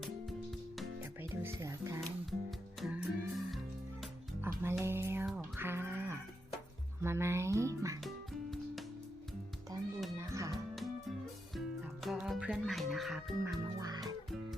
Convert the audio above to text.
เดี๋ยวไปดูเสือกัน ออกมาแล้วค่ะ ออกมาไหมมา แต้มบุญนะคะ แล้วก็เพื่อนใหม่นะคะเพิ่งมาเมื่อวาน